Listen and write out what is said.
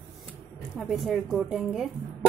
अब इसे घोटेंगे।